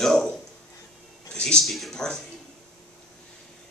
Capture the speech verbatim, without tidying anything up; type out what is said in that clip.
No, because he's speaking Parthian.